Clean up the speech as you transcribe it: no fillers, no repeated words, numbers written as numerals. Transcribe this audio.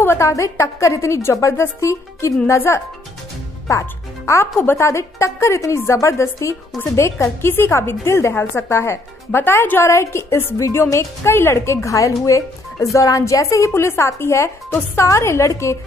बता दें टक्कर इतनी जबरदस्त थी कि नजर पैच। आपको बता दें टक्कर इतनी जबरदस्त थी, उसे देखकर किसी का भी दिल दहल सकता है। बताया जा रहा है कि इस वीडियो में कई लड़के घायल हुए। इस दौरान जैसे ही पुलिस आती है तो सारे लड़के।